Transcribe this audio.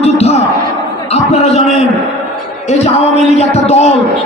যোদ্ধা, আপনারা জানেন এই যে আওয়ামী লীগ একটা দল।